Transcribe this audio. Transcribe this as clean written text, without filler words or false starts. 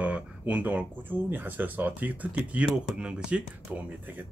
운동을 꾸준히 하셔서 특히 뒤로 걷는 것이 도움이 되겠다.